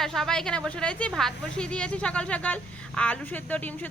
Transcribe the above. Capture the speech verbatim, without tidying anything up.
সবাই এখানে বসে রয়েছি, ভাত বসিয়ে দিয়েছি সকাল সকাল, আলু সেদ্ধ, ডিম সেদ্ধ।